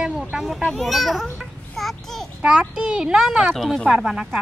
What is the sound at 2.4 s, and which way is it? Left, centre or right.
Speech, centre.